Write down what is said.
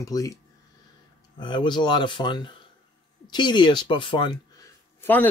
Complete. It was a lot of fun. Tedious, but fun. Fun.